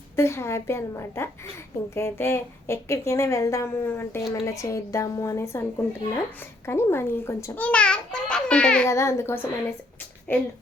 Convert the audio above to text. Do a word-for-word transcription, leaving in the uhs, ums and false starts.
Happy అనమాట. ఇంకైతే ఎక్కడికైనా వెళ్దాము అంటే ఏమైనా చేద్దాము అనేసి అనుకుంటున్నా, కానీ మనీ కొంచెం ఉంటుంది కదా, అందుకోసం అనేసి వెళ్ళు.